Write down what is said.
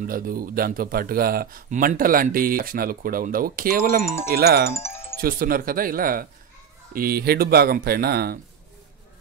ఉండదు. దాంతోపాటుగా మంట లాంటి లక్షణాలు కూడా ఉండవు. కేవలం ఇలా చూస్తున్నారు కదా, ఇలా ఈ హెడ్ భాగం పైన.